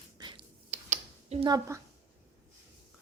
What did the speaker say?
일로 와봐.